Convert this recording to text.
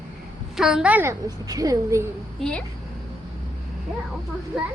Sandalye atmıştık kırıldığı diye. Ve o sandalye.